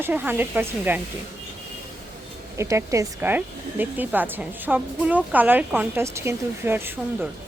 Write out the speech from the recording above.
100% guarantee. এটা একটা skirt, দেখতেই পাচ্ছেন সবগুলো কালার কন্ট্রাস্ট কিন্তু ভীষণ সুন্দর।